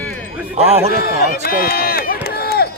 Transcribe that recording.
아, 허리 아파. 아, 진짜 허리 아파.